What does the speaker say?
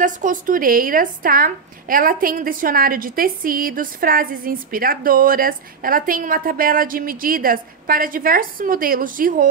Das costureiras, tá? Ela tem um dicionário de tecidos, frases inspiradoras, ela tem uma tabela de medidas para diversos modelos de roupa.